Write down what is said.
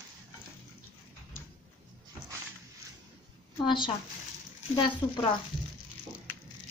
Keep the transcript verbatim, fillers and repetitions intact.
Așa, deasupra.